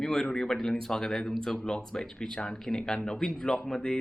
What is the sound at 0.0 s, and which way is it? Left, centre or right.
Speech, centre.